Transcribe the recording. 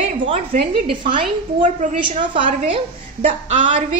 When we define poor progression of R wave, the R